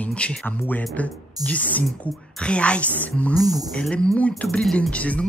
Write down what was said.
Gente, a moeda de R$ 5. Mano, ela é muito brilhante. Vocês não